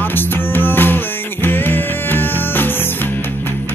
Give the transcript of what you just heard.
Watch the rolling hills.